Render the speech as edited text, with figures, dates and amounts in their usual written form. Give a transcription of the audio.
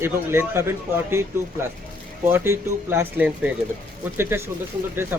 এবং লেন্থ পাবেন 42 plus, 42 plus length পেয়ে যাবেন। প্রত্যেকটা সুন্দর সুন্দর ড্রেস।